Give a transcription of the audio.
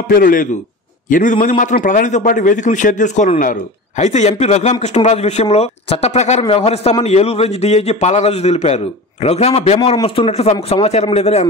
పేరు లేదు. 8 మంది మాత్రం ప్రధానితో పాటు వేదికను షేర్ చేసుకోనున్నారు. అయితే ఎంపీ రఘురామకృష్ణరాజు విషయంలో చట్ట ప్రకారం వ్యవహరిస్తామని ఏలూరు రేంజ్ డీఐజీ పాలరాజు తెలిపారు. రఘురామ భీమవరం వస్తున్నట్లు తమకు సమాచారం లేదని.